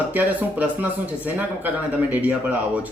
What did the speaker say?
અત્યારે શું પ્રશ્ન શું છે, શેના કારણે તમે ડેડિયાપાડા આવો છો?